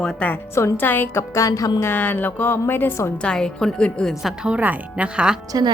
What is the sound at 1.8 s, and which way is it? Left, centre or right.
Speech, left.